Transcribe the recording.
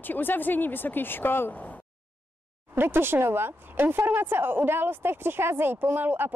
Či uzavření vysokých škol. Do Tišnova informace o událostech přicházejí pomalu a.